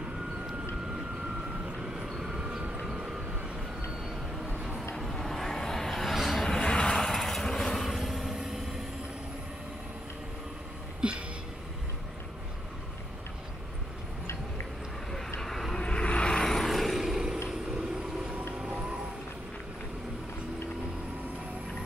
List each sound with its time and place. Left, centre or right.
1.8 s vehicle: centre
2.2 s train: right
4.9 s vehicle: centre
6.4 s vehicle: centre
7.0 s vehicle: centre
7.8 s vehicle: centre
11.0 s a sound: right
15.4 s vehicle: centre
15.8 s vehicle: left
16.3 s vehicle: centre
17.0 s vehicle: centre